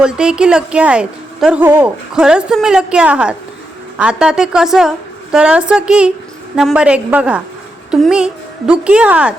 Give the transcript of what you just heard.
बोलते की लक्की आहेत, तर हो, खरंच तुम्ही लक्की आहात. आता ते कसं, तर असं की नंबर 1 बघा, तुम्ही दुःखी आहात.